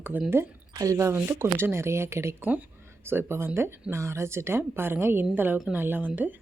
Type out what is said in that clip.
வந்து அல்வா வந்து கொஞ்சம் நிறையா கிடைக்கும். ஸோ இப்போ வந்து நான் அரைச்சிட்டேன். பாருங்கள், இந்த அளவுக்கு நல்லா வந்து.